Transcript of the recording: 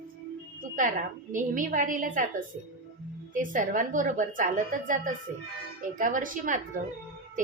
तुकाराम नेहमी वारीला जात असे. ते सर्वांबरोबर चालतच जात असे. एका वर्षी मात्र.